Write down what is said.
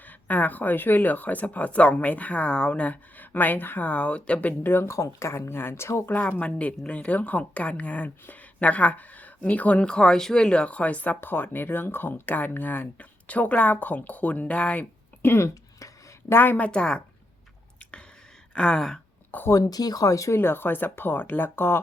คอยช่วยเหลือคอย support สองไม้เท้านะ ไม้เท้าจะเป็นเรื่องของการงานโชคลาภมันเด่นในเรื่องของการงานนะคะ มีคนคอยช่วยเหลือคอย support ในเรื่องของการงาน โชคลาภของคุณได้มาจาก คนที่คอยช่วยเหลือคอย support แล้วก็